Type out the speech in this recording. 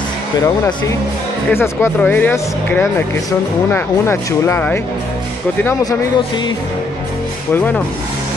Pero aún así, esas cuatro aéreas, créanme que son una chulada, ¿eh? Continuamos, amigos, y pues bueno.